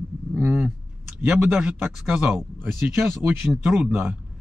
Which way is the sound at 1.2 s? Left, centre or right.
Centre.